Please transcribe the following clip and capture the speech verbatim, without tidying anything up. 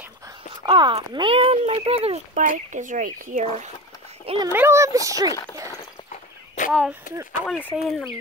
Aw, oh, man, my brother's bike is right here. In the middle of the street. Well, I wouldn't say in the